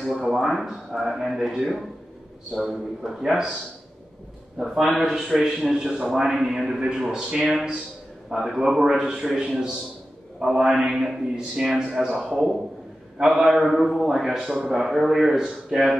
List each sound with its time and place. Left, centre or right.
0.3 s speech: centre
4.6 s a man's voice: centre
8.3 s a man's voice: centre